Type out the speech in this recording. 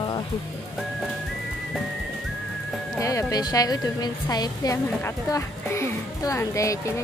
Thế giờ bị sai ư tụi mình sai phía mà cả tua tua đây chỉ.